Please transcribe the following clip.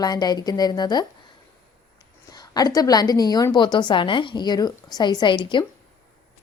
Plant ആയിരിക്കും തരുന്നത്. അടുത്ത plant neon pothos ആണ്. ഈ ഒരു സൈസായിരിക്കും.